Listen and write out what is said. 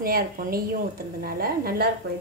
இருக்கும். நெய்யும் ஊற்றுறதுனால நல்லாயிருக்கும்.